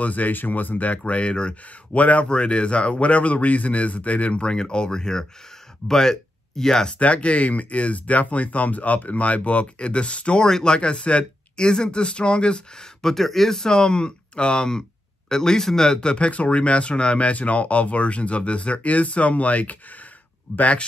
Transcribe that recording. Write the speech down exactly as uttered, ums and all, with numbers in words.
Localization wasn't that great or whatever it is, uh, whatever the reason is that they didn't bring it over here. But yes, that game is definitely thumbs up in my book. The story, like I said, isn't the strongest, but there is some, um, at least in the, the Pixel Remaster, and I imagine all, all versions of this, there is some like back